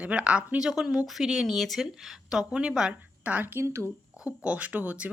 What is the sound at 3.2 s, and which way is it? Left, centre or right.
Speech, right.